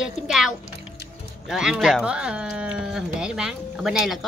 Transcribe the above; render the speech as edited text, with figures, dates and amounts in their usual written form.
Chín cao. Rồi ăn là có rể để bán. Ở bên đây là có.